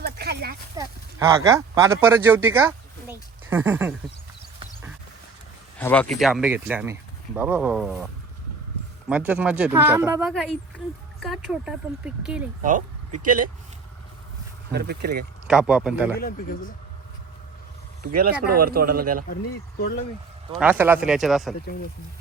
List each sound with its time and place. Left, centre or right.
0.0 s a sound: right
0.8 s speech: centre
5.8 s speech: centre
13.2 s speech: right
14.7 s speech: right
15.4 s speech: centre
16.1 s speech: left
18.2 s speech: right
19.3 s speech: left
20.6 s speech: centre